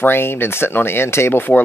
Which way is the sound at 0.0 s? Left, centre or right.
Left.